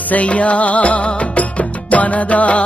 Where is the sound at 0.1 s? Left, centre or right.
Left.